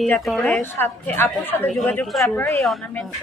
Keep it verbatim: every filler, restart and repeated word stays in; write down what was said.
যাতে করে সাথে আপুর সাথে যোগাযোগ করে আপনারা এই অর্নামেন্ট।